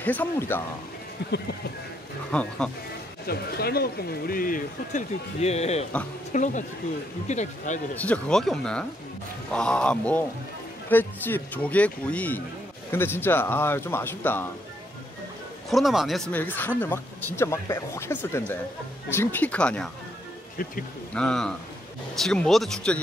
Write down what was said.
해산물이다. 진짜 삶아갖고 우리 호텔 그 뒤에 설렁탕집 그 육개장집 가야 돼. 진짜 그거밖에 없네. 와, 뭐 횟집, 조개구이. 근데 진짜 좀 아쉽다. 코로나만 아니었으면 여기 사람들 막 진짜 막 빼곡했을 텐데. 지금 피크 아니야. 개피크. 지금 머드 축제.